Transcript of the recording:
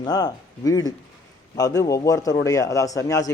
வீடு. அது ஒவ்வொருத்தருடைய, அதாவது சன்னியாசி.